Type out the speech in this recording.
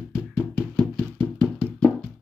(no speech)